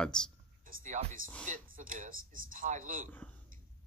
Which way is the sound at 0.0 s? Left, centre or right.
Centre.